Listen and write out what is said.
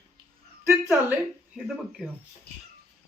तेच चाललंय. हे तर बघ की.